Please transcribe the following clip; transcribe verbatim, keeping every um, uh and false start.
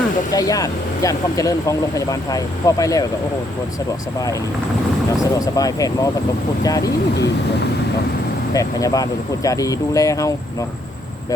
ตกใจย่านย่านความเจริญของโรงพยาบาลไทยพอไปแล้วก็โอ้โหทุกคนสะดวกสบายอีหลีเนาะสะดวกสบายแพทย์หมอเพิ่นก็พูดจาดีดีทุกคนเนาะแพทย์พยาบาลเพิ่นก็พูดจาดีดูแลเฮาเนาะ